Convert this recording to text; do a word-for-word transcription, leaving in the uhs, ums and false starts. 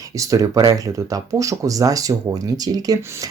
Історію перегляду та пошуку за сьогодні тільки.